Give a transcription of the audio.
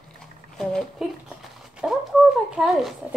I like pink. I don't know where my cat is. I